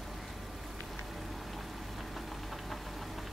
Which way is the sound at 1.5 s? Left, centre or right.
Centre.